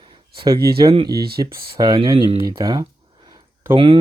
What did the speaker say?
서기전 24년입니다.